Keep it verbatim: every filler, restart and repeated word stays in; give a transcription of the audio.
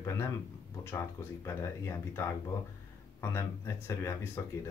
Nem bocsátkozik bele ilyen vitákba, hanem egyszerűen visszakérdez.